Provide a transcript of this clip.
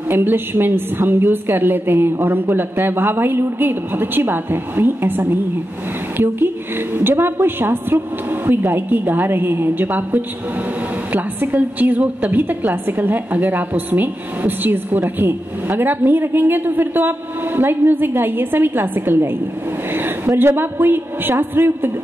Embellishments हम use कर लेते हैं और हमको लगता है वाह वाही लूट गई तो बहुत अच्छी बात है। नहीं, ऐसा नहीं है, क्योंकि जब आप कोई शास्त्रोक्त कोई गायकी गा रहे हैं, जब आप कुछ क्लासिकल चीज़, वो तभी तक क्लासिकल है अगर आप उसमें उस चीज़ को रखें। अगर आप नहीं रखेंगे तो फिर तो आप लाइट म्यूज़िक गाइए, सेमी क्लासिकल गाइए। पर जब आप कोई शास्त्रयुक्त